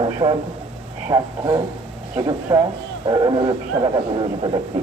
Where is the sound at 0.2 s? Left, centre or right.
Right.